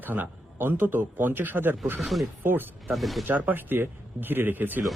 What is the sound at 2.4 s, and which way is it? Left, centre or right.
Speech, right.